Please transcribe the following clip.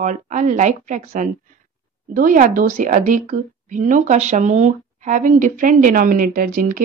Unlike fraction. दो या दो से अधिक भिन्नों का समूह having different denominator, जिनके।